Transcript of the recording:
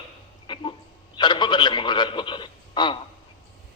సరిపోతారులే, ముగ్గురు సరిపోతారు.